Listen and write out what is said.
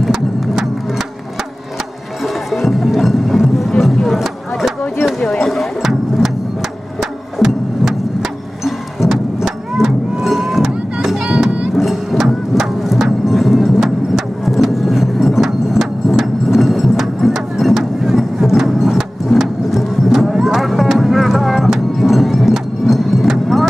あと50秒やで。